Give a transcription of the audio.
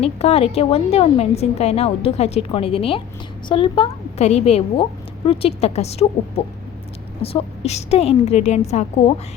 ಖಾರಕ್ಕೆ ಒಂದೇ ಒಂದು ಮೆಣಸಿನ್ಕಾಯಿನ ಉದ್ದಕ್ಕೆ ಹಚ್ಚಿಟ್ಕೊಂಡಿದ್ದೀನಿ. ಸ್ವಲ್ಪ ಕರಿಬೇವು, ರುಚಿಗೆ ತಕ್ಕಷ್ಟು ಉಪ್ಪು. ಸೊ ಇಷ್ಟೇ ಇಂಗ್ರೀಡಿಯೆಂಟ್ಸ್ ಸಾಕು.